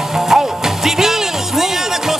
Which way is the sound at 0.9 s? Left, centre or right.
Centre.